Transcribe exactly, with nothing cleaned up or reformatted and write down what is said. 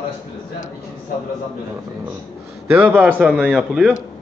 Araştırırız canım. İkinci sadrazam dönemindeymiş. Deve bağırsağından yapılıyor.